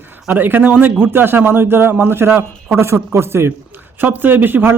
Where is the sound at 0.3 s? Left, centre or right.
Right.